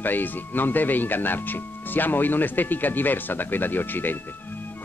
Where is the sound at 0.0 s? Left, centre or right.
Left.